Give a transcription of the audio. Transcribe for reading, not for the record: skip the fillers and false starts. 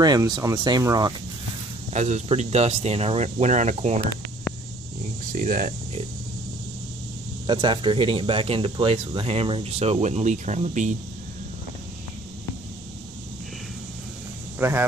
Rims on the same rock, as it was pretty dusty, and I went around a corner. You can see that that's after hitting it back into place with a hammer, just so it wouldn't leak around the bead. But I have